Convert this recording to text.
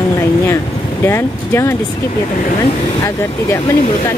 lainnya. Dan jangan di skip ya teman-teman, agar tidak menimbulkan